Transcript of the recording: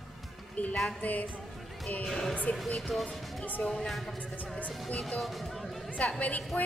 Pilates, circuitos, hice una capacitación de circuito. O sea, me di cuenta.